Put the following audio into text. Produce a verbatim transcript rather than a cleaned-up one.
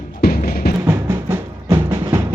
(no speech)